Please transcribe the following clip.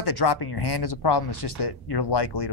That dropping your hand is a problem, it's just that you're likely to